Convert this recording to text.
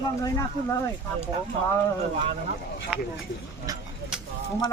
เงยหน้าขึ้นเลยครับผม วางนะครับ ครับผม ผมมา